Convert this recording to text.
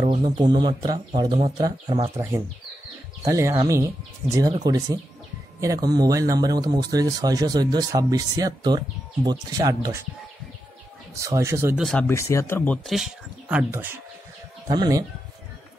সর্বপ্রথম পূর্ণমাত্রা, অর্ধমাত্রা আর মাত্রাহীন। তাহলে আমি যেভাবে করেছি এরকম মোবাইল নাম্বারের মতো মুখস্থ রয়েছে 614 26 76 32 8 10, 614 26 76 32 8 10। তার মানে।